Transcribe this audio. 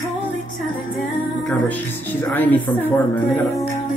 Look at her. She's eyeing me from far, man. Look at her.